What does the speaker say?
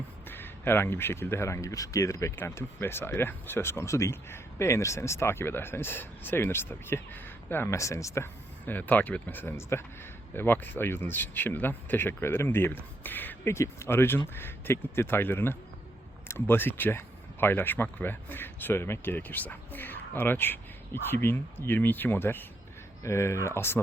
Herhangi bir şekilde herhangi bir gelir beklentim vesaire söz konusu değil. Beğenirseniz, takip ederseniz seviniriz tabii ki. Beğenmezseniz de, takip etmezseniz de vakit ayırdığınız için şimdiden teşekkür ederim diyebilirim. Peki aracın teknik detaylarını basitçe paylaşmak ve söylemek gerekirse. Araç 2022 model. Aslında